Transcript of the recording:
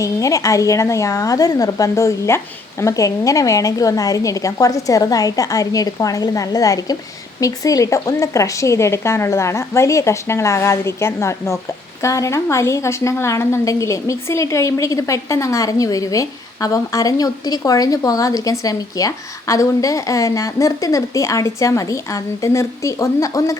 ഇങ്ങനെ അരിയണമെന്ന് യാതൊരു നിർബന്ധവും ഇല്ല. നമുക്ക് എങ്ങനെ വേണമെങ്കിലും ഒന്ന് അരിഞ്ഞെടുക്കാം. കുറച്ച് ചെറുതായിട്ട് അരിഞ്ഞെടുക്കുവാണെങ്കിൽ നല്ലതായിരിക്കും. മിക്സിയിലിട്ട് ഒന്ന് ക്രഷ് ചെയ്തെടുക്കാനുള്ളതാണ്. വലിയ കഷ്ണങ്ങളാകാതിരിക്കാൻ നോക്കുക. കാരണം വലിയ കഷ്ണങ്ങളാണെന്നുണ്ടെങ്കിൽ മിക്സിയിലിട്ട് കഴിയുമ്പോഴേക്കും ഇത് പെട്ടെന്ന് അങ്ങ് അരഞ്ഞു വരുവേ. അപ്പം അരഞ്ഞ് ഒത്തിരി കുഴഞ്ഞു പോകാതിരിക്കാൻ ശ്രമിക്കുക. അതുകൊണ്ട് നിർത്തി നിർത്തി അടിച്ചാൽ മതി. എന്നിട്ട് നിർത്തി ഒന്ന് ഒന്ന്.